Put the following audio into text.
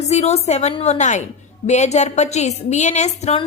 079 2025, BNS 3.